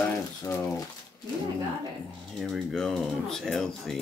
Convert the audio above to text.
So You got it. Here we go. It's healthy.